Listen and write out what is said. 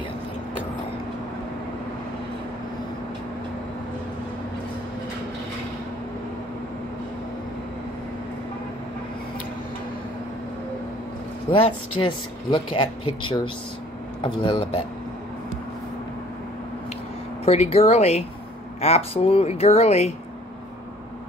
A little girl. Let's just look at pictures of Lilibet. Pretty girly. Absolutely girly.